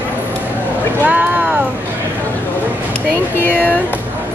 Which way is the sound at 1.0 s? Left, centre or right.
Right.